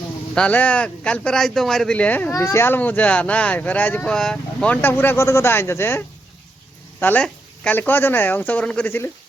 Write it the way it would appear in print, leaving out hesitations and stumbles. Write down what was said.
তাহলে কাল প্রাইজ তো মারি দিলে, হ্যাঁ? বিশাল মজা না প্রাইজ পাওয়া, মনটা পুরা গদগদা আইন যাচ্ছে, হ্যাঁ? তাহলে কাল কজনে অংশগ্রহণ করেছিল?